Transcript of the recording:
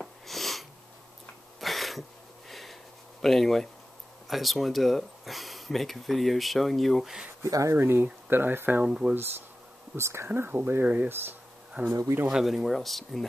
But anyway, I just wanted to make a video showing you the irony that I found was kind of hilarious. I don't know, we don't have anywhere else in the